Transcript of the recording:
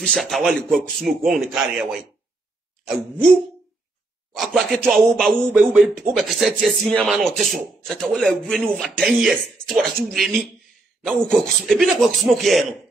Shatta Wale, Kwaku Smoke, wɔn ne career wɔ yi awu. Akora ketewa wo ba wo bɛkasa tia senior man na ɔte so. Shatta Wale awure ni over 10 years, still wɔda so wure ni na wo Kwaku Smoke ebi na Kwaku Smoke yɛ no.